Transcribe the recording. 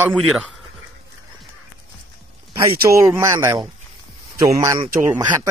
ឲ្យមួយទៀតហ៎ហើយចូលម៉ានដែរបងចូលម៉ានចូលមហាត់។